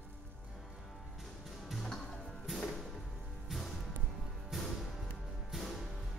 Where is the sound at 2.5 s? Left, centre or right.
Centre.